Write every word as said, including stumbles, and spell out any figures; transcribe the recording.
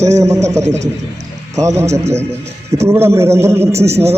శరీరం అంతా కదులుతుంది, కాదని చెప్పలేము. ఇప్పుడు కూడా మీరందరూ చూసినారు.